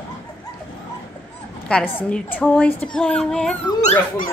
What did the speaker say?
Got us some new toys to play with.